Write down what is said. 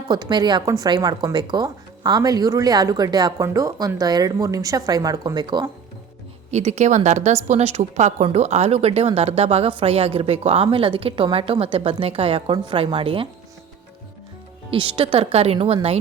ಕೊತ್ತಂಬರಿ ಹಾಕ್ಕೊಂಡು ಫ್ರೈ ಮಾಡ್ಕೊಬೇಕು. ಆಮೇಲೆ ಈರುಳ್ಳಿ, ಆಲೂಗಡ್ಡೆ ಹಾಕ್ಕೊಂಡು ಒಂದು 2-3 ನಿಮಿಷ ಫ್ರೈ ಮಾಡ್ಕೊಬೇಕು. ಇದಕ್ಕೆ ಒಂದು ಅರ್ಧ ಸ್ಪೂನಷ್ಟು ಉಪ್ಪು ಹಾಕ್ಕೊಂಡು ಆಲೂಗಡ್ಡೆ ಒಂದು ಅರ್ಧ ಭಾಗ ಫ್ರೈ ಆಗಿರಬೇಕು. ಆಮೇಲೆ ಅದಕ್ಕೆ ಟೊಮ್ಯಾಟೊ ಮತ್ತು ಬದನೆಕಾಯಿ ಹಾಕ್ಕೊಂಡು ಫ್ರೈ ಮಾಡಿ. ಇಷ್ಟು ತರಕಾರಿನೂ ಒಂದು 9.